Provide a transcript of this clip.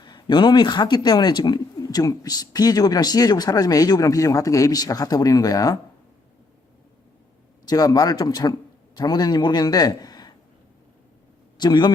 요놈이 같기 때문에 지금 B의 제곱이랑 C의 제곱 사라지면 A제곱이랑 B제곱 같은 게 ABC가 같아 버리는 거야. 제가 말을 좀 잘못했는지 모르겠는데 지금 이겁니다.